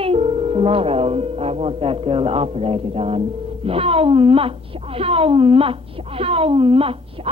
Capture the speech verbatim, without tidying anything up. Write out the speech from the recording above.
Tomorrow, I want that girl operated on. No. How much? How much? How much?